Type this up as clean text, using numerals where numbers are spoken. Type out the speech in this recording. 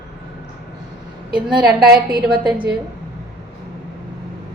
ഇന്ന് 2025.